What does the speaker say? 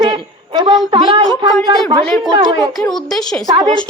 এবং তারা বিক্ষোভকারীদের রেলের কর্তৃপক্ষের উদ্দেশ্যে স্পষ্ট।